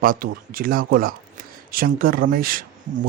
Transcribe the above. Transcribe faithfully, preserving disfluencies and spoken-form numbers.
पातूर, जिल्हा अकोला. शंकर रमेश.